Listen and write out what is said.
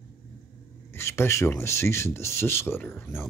Especially on a cease and desist letter. Now,